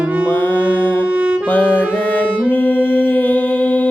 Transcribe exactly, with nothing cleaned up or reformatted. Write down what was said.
మ ప ద ని.